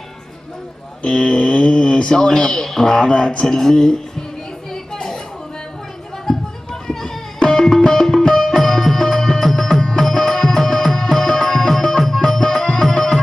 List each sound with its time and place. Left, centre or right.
1.0 s speech: left
3.1 s speech: left
4.9 s a sound: centre
6.3 s run: centre
6.7 s a sound: centre
7.4 s music: centre